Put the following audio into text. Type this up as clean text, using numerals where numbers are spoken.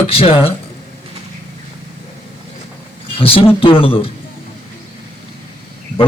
ಪಕ್ಷ ಹಸಿರು ತೋರಣದವರು.